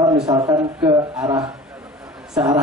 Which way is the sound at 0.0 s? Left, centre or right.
Centre.